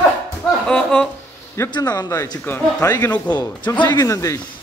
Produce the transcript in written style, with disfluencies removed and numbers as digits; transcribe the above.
역전 나간다, 지금. 다 이겨놓고 점수 이겼는데.